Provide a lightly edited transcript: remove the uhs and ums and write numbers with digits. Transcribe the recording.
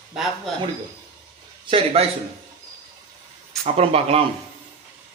பாபா. முடிக்கோ. சரி, பாய் சொல்லு. அப்புறம் பார்க்கலாம்.